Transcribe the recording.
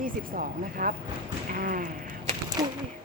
22 นะครับ